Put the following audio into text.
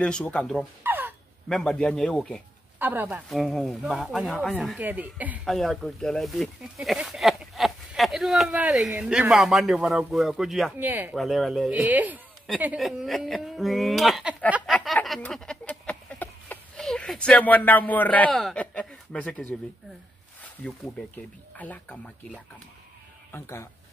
So kan dɔrɔn. Mɛ n ba diya ɲɛ e y'o kɛ. Abraba. Ɔhɔn, ba anya anya. Kɛ de. Anya ko kɛlɛ di. I dun ma ba de ɲɛ. I maa man de fana ko kojuya. Ɲɛ. Walayi walayi. Eh. C'est mon amour. Oh. Mais ce que je veux, i ye ko bɛɛ kɛ bi Ala kama, kila kama. An ka.